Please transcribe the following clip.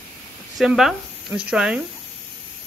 Simba is trying.